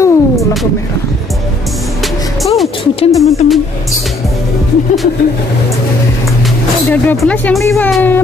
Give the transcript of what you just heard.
Lampu merah. Oh, hujan teman-teman. Udah 12 yang lewat.